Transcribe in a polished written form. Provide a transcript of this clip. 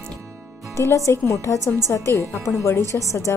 तिलाच एक मोठा चमचा तीळ आपण वडीच्या.